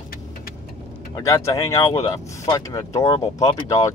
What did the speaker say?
I got to hang out with a fucking adorable puppy dog.